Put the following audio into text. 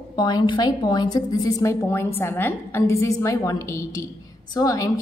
0.5, 0.6, this is my 0.7 and this is my 180. So I am